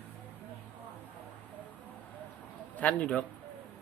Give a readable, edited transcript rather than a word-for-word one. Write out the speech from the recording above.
ทันอยู่ดอก